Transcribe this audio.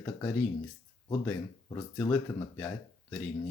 Така рівність. 1 розділити на 5 дорівнює.